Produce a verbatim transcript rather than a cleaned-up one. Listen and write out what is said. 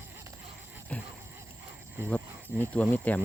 ดูครับมีตัวมีแต้ม